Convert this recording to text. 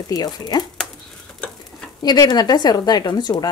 തീ ഓഫ് ചെയ്യാം. ഇതിരുന്നിട്ട് ചെറുതായിട്ടൊന്ന് ചൂടാ.